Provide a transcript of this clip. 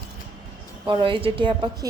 করো। এই যে টিয়া পাখি।